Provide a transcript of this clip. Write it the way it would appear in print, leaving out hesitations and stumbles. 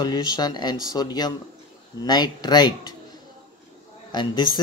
Solution and sodium nitrite, and this